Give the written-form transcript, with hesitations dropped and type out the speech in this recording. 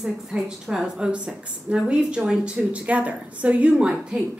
6H12O6. Now we've joined two together, so you might think